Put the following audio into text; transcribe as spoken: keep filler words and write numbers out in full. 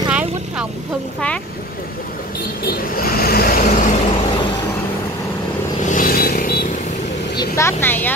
Thái quýt hồng Hưng Phát. Dịp Tết này.